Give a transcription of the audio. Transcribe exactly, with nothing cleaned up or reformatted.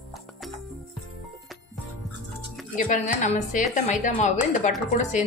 இங்கே பாருங்கள், நம்ம சேர்த்த மைதா மாவு இந்த பட்டர் கூட சேர்ந்து.